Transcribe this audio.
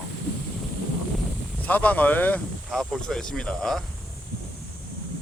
사방을 다 볼 수가 있습니다.